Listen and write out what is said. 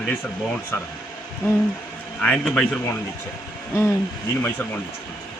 లేదు సార్, బాగుంటుంది సార్ అని. ఆయనకి మైసూర్ బోండం తెచ్చారు. నేను మైసూర్ బోండం తెచ్చుకున్నాను.